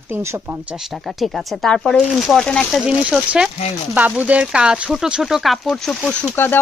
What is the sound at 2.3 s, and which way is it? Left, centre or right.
Speech, centre.